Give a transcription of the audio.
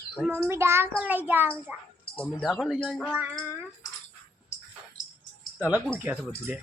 Mummy Dakor લઈ જાવ છે. મમ્મી દાખલ લઈ જાય. તને કોણ કહે છે બધું લે?